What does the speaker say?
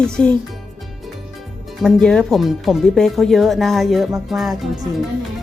จริงๆมันเยอะผมพี่เป๊กเขาเยอะนะคะ เยอะมากๆจริงๆ